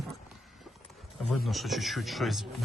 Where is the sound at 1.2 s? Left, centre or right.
Centre.